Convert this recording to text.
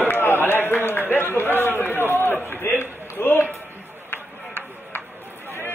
Ale jakby lekko wyższy, to by to lepszy. Tu.